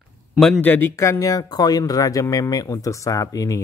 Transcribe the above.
Menjadikannya koin Raja Meme untuk saat ini.